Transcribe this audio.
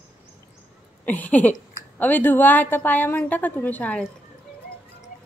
Away धुवा हात पाया म्हणता का तुम्ही शाळेत?